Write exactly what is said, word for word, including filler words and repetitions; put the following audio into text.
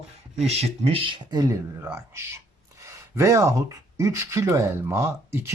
Eşitmiş elli liraymış. Veyahut üç kilo elma iki